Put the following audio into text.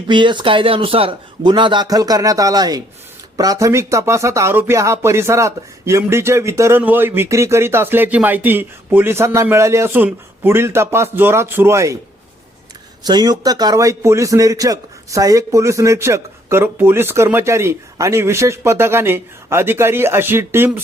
PS कायद्यानुसार गुन्हा दाखल करण्यात आला आहे. प्राथमिक तपासात आरोपी हा परिसरात एमडीचे वितरण व विक्री करीत असल्याची माहिती पोलिसांना मिळाली असून पुढील तपास जोरात सुरू आहे. संयुक्त कारवाईत पोलीस निरीक्षक, सहाय्यक पोलीस निरीक्षक, पोलीस कर्मचारी आणि विशेष पथकाने अधिकारी अशी टीम.